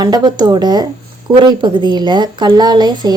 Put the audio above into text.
மண்டபத்தோட கூரை பகுதியில் கல்லால்.